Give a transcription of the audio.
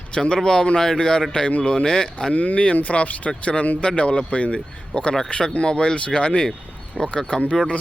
చంద్రబాబు నాయుడు గారి టైంలోనే అన్ని ఇన్ఫ్రాస్ట్రక్చర్ అంతా డెవలప్ అయింది. ఒక రక్షక్ మొబైల్స్ కానీ, ఒక కంప్యూటర్.